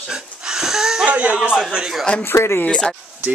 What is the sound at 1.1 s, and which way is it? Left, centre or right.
Speech, right.